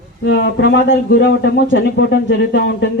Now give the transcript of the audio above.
ప్రమాదాలకు గురవటము, చనిపోవటం జరుగుతూ ఉంటుంది.